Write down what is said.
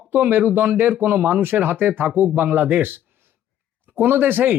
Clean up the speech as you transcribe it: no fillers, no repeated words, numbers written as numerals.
মেরুদণ্ডের কোনো মানুষের হাতে থাকুক বাংলাদেশ। কোনো দেশেই।